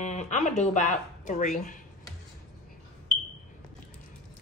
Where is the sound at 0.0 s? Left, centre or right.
Left.